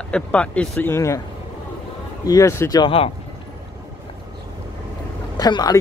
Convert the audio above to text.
111年1月19号，太麻里。